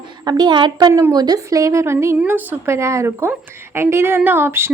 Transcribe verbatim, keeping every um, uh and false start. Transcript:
அப்படி ஆட் பண்ணும்போது ஃப்ளேவர் வந்து இன்னும் சூப்பராக இருக்கும். அண்ட் இது வந்து ஆப்ஷனல்.